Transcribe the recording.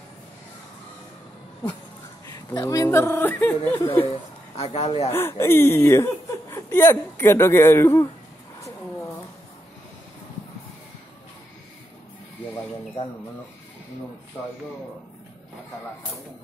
Tak pinter. Akal ya. Iya. Dia kan oke aduh. Ya pancen kan menungso itu masalah kali kan.